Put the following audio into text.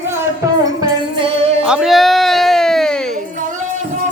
காட்டும் பெண்ணே. அப்படியே.